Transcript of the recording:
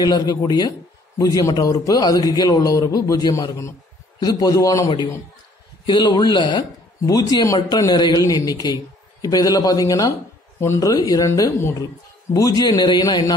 இருக்கக்கூடிய பூஜ்ஜியமற்ற உறுப்பு, அதுக்கு கீழே உள்ள உறுப்பு பூஜ்ஜியமாக இருக்கணும். இது பொதுவான வடிவம். இதில் உள்ள பூஜ்ஜியமற்ற நிறைகளின் எண்ணிக்கை. இப்போ இதில் பார்த்தீங்கன்னா 1 2 3. பூஜ்ஜிய நிறைனா என்ன?